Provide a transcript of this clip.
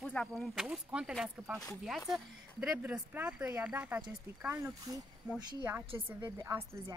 Pus la pământ pe urs, contele a scăpat cu viață, drept răsplată i-a dat acestui Kalnoky moșia ce se vede astăzi.